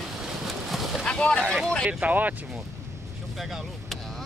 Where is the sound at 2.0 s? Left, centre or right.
Right.